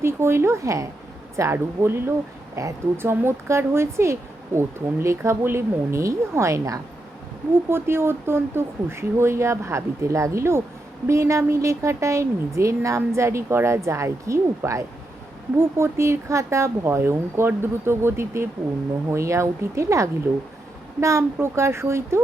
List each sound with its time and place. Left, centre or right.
0.0 s speech: right
1.4 s speech: right
2.6 s a woman's voice: right
3.0 s speech: right
7.7 s a woman's voice: right